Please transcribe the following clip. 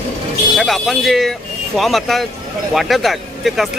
साहेब, आपण जे फॉर्म आता वाटत आहेत ते कसले?